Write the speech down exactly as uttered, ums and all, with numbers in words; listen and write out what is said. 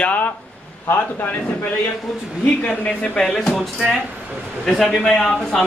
या हाथ उठाने से पहले या कुछ भी करने से पहले सोचते हैं? जैसे अभी मैं यहाँ पे सामने।